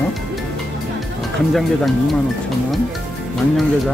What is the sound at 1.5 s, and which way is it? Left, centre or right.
Speech, centre.